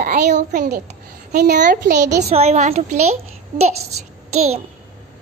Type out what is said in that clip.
I opened it. I never played this, so I want to play this game.